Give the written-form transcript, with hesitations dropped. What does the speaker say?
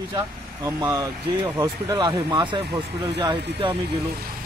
जे हॉस्पिटल आहे, मासाहेब हॉस्पिटल जे आहे, तिथे आम्ही गेलो.